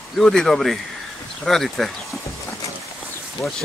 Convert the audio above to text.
Ljudi dobri, radite.